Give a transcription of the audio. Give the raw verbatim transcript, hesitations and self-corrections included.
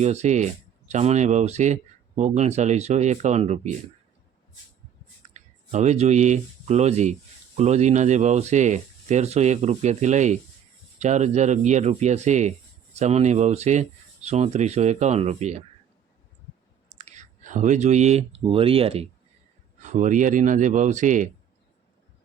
છે. સામાન્ય ભાવ છે ઓગણચાલીસો એકાવન રૂપિયા. હવે જોઈએ ક્લોજી. ક્લોજીના જે ભાવ છે તેરસો એક રૂપિયાથી લઈ ચાર હજાર અગિયાર રૂપિયા છે. સામાન્ય ભાવ છે ચોત્રીસો એકાવન રૂપિયા. હવે જોઈએ વરિયાળી. વરિયાળીના જે ભાવ છે.